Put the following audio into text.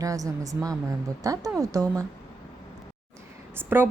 Разом із мамою або татом вдома. Спробуй.